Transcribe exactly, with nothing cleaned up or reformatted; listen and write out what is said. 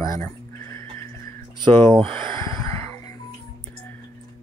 Manner. So.